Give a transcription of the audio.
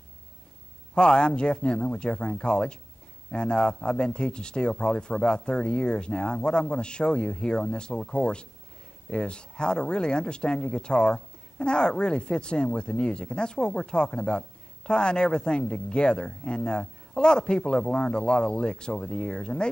Hi, I'm Jeff Newman with Jeff Rand College, and I've been teaching steel probably for about 30 years now. And what I'm going to show you here on this little course is how to really understand your guitar and how it really fits in with the music. And that's what we're talking about, tying everything together. And a lot of people have learned a lot of licks over the years, and maybe